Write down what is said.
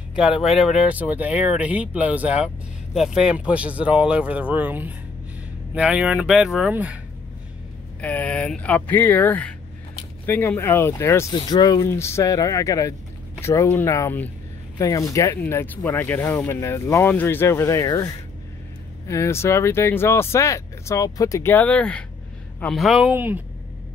Got it right over there, so with the air, the heat blows out, that fan pushes it all over the room. Now you're in the bedroom, and up here, I think I'm, oh, there's the drone set. I got a drone thing I'm getting that's when I get home, and the laundry's over there. And so everything's all set. It's all put together. I'm home.